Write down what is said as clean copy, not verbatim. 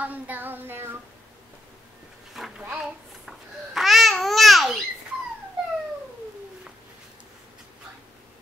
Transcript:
Calm down now. Yes.